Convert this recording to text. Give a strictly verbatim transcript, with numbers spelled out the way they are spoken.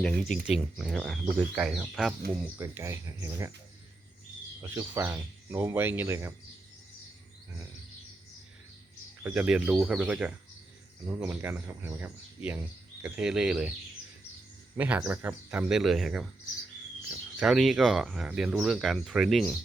อย่างนี้จริง ๆ นะครับอ่ะดูไกลๆครับ ภาพมุมไกลๆเห็นไหมครับ เอาเชือกฟางโน้มไว้อย่างนี้เลยครับ อ่า เขาจะเรียนรู้ครับแล้วก็จะ อันนู้นก็เหมือนกันนะครับเห็นไหมครับ เอียงกระเทเล่เลย ไม่หักนะครับทำได้เลยครับ เช้านี้ก็อ่าเรียนรู้เรื่องการ training.